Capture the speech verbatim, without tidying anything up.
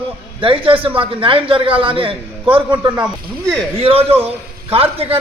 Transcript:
దయచేసి మాకు న్యాయం జరగాలని కోరుకుంటున్నాము. ఈరోజు కార్తీక.